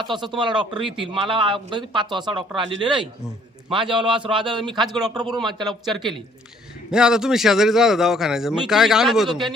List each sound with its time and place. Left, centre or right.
0.0 s a man's voice: centre
3.7 s a man's voice: centre
4.8 s a man's voice: centre
5.1 s a man's voice: centre
5.4 s a man's voice: centre